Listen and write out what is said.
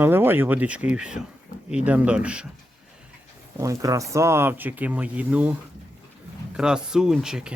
Наливаю водички і все. І йдемо далі. Ой, красавчики мої, ну. Красунчики.